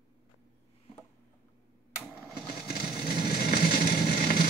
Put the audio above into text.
(no speech)